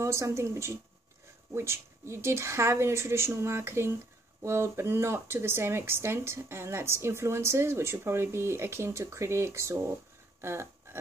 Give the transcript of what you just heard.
Something which you did have in a traditional marketing world, but not to the same extent, and that's influencers, which would probably be akin to critics or